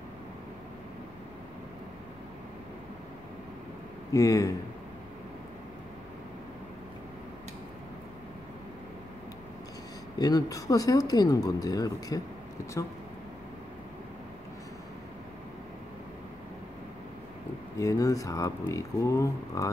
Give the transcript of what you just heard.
예. 얘는 to가 생략되어 있는 건데요, 이렇게. 그쵸? 얘는 4V고.